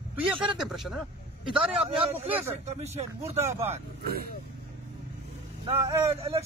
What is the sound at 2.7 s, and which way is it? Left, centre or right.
Speech, right.